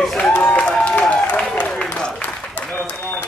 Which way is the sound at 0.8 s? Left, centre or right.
Left.